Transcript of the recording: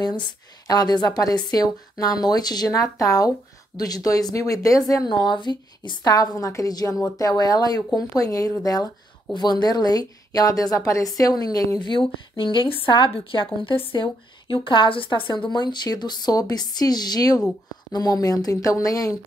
Ela desapareceu na noite de Natal de 2019. Estavam naquele dia no hotel ela e o companheiro dela, o Vanderlei, e ela desapareceu, ninguém viu, ninguém sabe o que aconteceu, e o caso está sendo mantido sob sigilo no momento. Então, nem a